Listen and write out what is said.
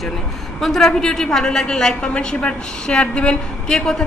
জন্য। বন্ধুরা, ভিডিওটি ভালো লাগলে like, comment, share দিবেন। কে কোথা